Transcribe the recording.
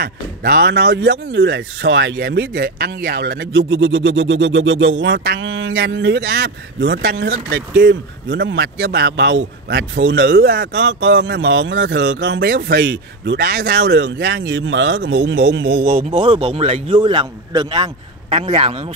Đó, nó giống như là xoài và mít vậy, ăn vào là nó dục dục dục dục dục dục dục dục dục, nó tăng nhanh huyết áp, dù nó tăng huyết là kim, dù nó mạch cho bà bầu và phụ nữ có con mọn nó thừa con béo phì, dù đái tháo đường, gan nhiễm mỡ, mụn mụn mụn bối bụng là vui lòng đừng ăn, ăn vào nó.